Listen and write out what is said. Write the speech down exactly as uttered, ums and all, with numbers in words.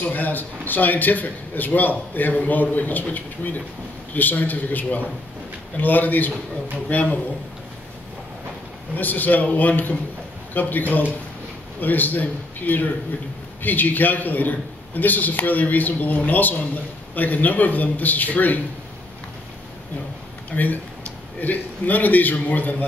Has scientific as well. They have a mode where you can switch between it to do scientific as well. And a lot of these are programmable. And this is uh, one com company called, what is his name? Peter, P G Calculator. And this is a fairly reasonable one also. And like a number of them, this is free. You know, I mean, it, it, none of these are more than like